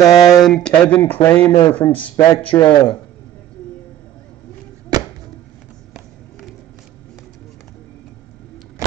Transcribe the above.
9, Kevin Kramer from Spectra.